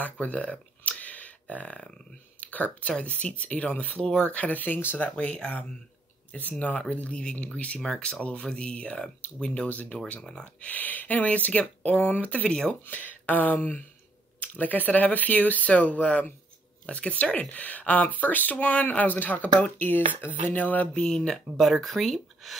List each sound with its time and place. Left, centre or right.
0.0 s a sound: left
2.4 s speech: left
4.9 s speech: left
6.9 s speech: left
7.8 s speech: centre
8.2 s speech: left
12.4 s speech: centre
12.8 s speech: left
20.9 s speech: centre
21.5 s speech: centre